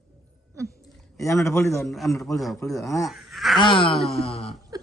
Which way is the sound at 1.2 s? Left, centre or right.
Centre.